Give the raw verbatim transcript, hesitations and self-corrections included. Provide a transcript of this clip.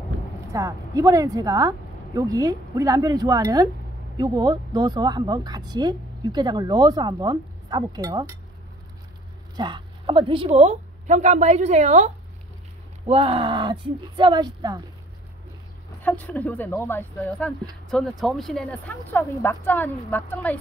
자, 이번에는 제가 여기 우리 남편이 좋아하는 요거 넣어서 한번 같이 육개장을 넣어서 한번 싸볼게요. 자, 한번 드시고 평가 한번 해주세요. 와, 진짜 맛있다. 상추는 요새 너무 맛있어요. 상, 저는 점심에는 상추하고 이 막장 아니 막장만.